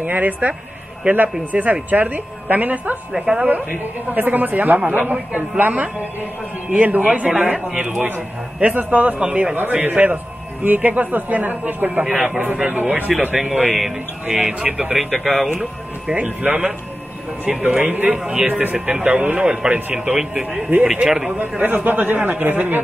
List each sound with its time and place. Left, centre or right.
0.0 s speech: right
3.1 s speech: centre
3.4 s a man's voice: right
9.2 s a man's voice: centre
9.6 s speech: right
13.2 s a man's voice: centre
14.2 s speech: right
14.6 s speech: centre
16.1 s a man's voice: right
18.1 s speech: centre
18.5 s a man's voice: right; by 19.7 s centre
19.7 s a man's voice: right
20.2 s speech: centre
21.3 s speech: right